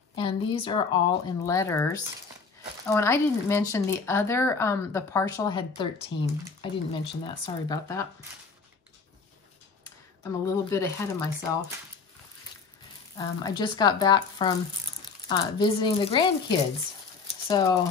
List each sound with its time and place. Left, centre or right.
0.1 s speech: centre
10.4 s speech: centre
13.2 s speech: centre